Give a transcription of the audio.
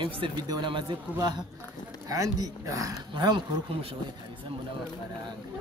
Mfise video namaze kubaha kandi muraba mukora uko mushoboye kabisa, mbona amafaranga.